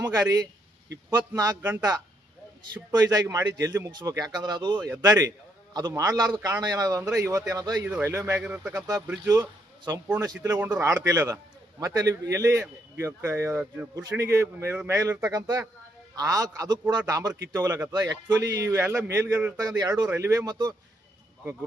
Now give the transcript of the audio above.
ಕಾಮಗಾರಿ 24 ಗಂಟೆ shift wise ಆಗಿ ಮಾಡಿ ಜಲ್ದಿ ಮುಗಿಸ್ಬೇಕು. ಯಾಕಂದ್ರೆ ಅದು ಹೆದ್ದಾರಿ. ಅದು ಮಾಡ್ಲಾರ್ದ ಕಾರಣ ಏನದ ಅಂದ್ರೆ, ಇವತ್ತೇನದ, ಇದು ರೈಲ್ವೆ ಮ್ಯಾಗಿರ್ತಕ್ಕಂಥ ಬ್ರಿಡ್ಜು ಸಂಪೂರ್ಣ ಶಿಥಿಲಗೊಂಡು ರಾಡ್ ತೇಲದ. ಮತ್ತೆ ಅಲ್ಲಿ ಎಲ್ಲಿ ಗುರ್ಷಣಿಗೆ ಮೇಲಿರ್ತಕ್ಕಂಥ ಅದು ಕೂಡ ಡಾಂಬರ್ ಕಿತ್ತು ಹೋಗ್ಲಾಕತ್ತದ. ಆ್ಯಕ್ಚುಲಿ ಇವೆಲ್ಲ ಮೇಲ್ಗಡೆ ಇರ್ತಕ್ಕಂಥ ಎರಡು ರೈಲ್ವೆ ಮತ್ತು.